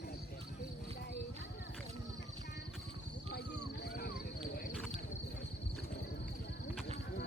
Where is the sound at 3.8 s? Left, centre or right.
Left.